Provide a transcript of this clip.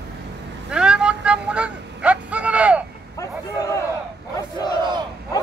일본 정부는 각성하라! 각성하라! 각성하라!